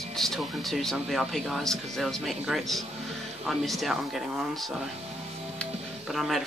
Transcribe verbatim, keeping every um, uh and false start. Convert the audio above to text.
Just talking to some V I P guys because there was meet and greets. I missed out on getting one, so. But I made a